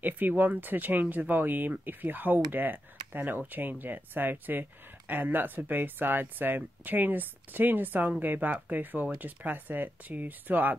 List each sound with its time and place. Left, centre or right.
0.0 s speech: right